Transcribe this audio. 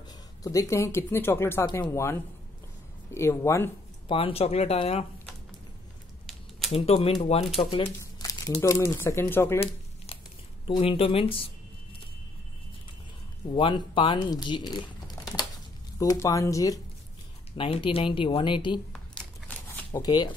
तो देखते हैं कितने चॉकलेट्स आते हैं। 1 पान चॉकलेट आया, Hinto mint 1 chocolate, Hinto mint second chocolate, 2 Hinto mints, 1 पान जीर, 2 पान जीर, 90 90 180। ओके।